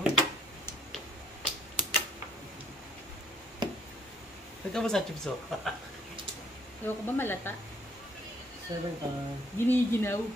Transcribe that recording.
Ikaw ba sa chips oh? Ayoko ba malata? 7 times. Giniginaw.